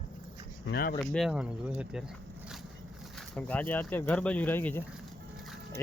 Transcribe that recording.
ને આપણે બેસવાનું જોઈએ અત્યારે, કેમ કે આજે અત્યારે ઘર બાજુ રહી ગઈ છે.